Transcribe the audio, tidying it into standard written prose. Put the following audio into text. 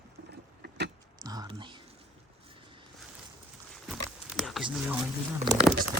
Гарний. Якось до нього йде, не.